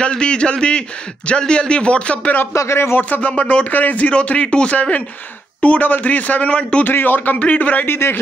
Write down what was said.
जल्दी जल्दी जल्दी जल्दी व्हाट्सअप पे रब्ता करें। WhatsApp number note करें 03272337123 और कंप्लीट वैरायटी देख।